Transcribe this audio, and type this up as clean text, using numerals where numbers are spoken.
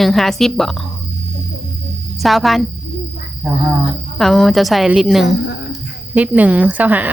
1 50 บ่ 20 พัน 25 เอา เจ้าใส่ลิตรหนึ่ง ลิตรหนึ่ง 25